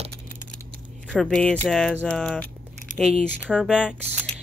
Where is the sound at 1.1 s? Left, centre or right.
Centre.